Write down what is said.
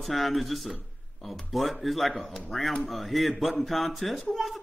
Time it's just a butt. It's like a ram, a head button contest. Who wants to